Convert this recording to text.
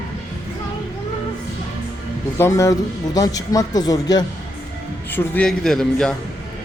Buradan çıkmak da zor, gel. Şuraya gidelim, gel.